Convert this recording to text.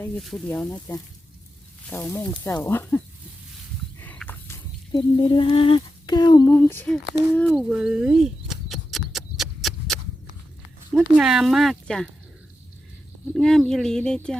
อยู่ผู้เดียวนะจ๊ะ9 โมงเช้า เป็นเวลา9 โมงเช้าเว้ย งดงามมากจ้ะ งดงามอีหลีเลยจ้ะ